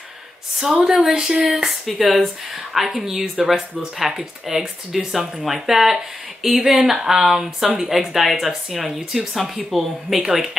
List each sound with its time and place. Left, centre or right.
0.8 s speech: centre
1.1 s speech: centre
1.9 s speech: centre
7.6 s a woman's voice: right
7.9 s speech: centre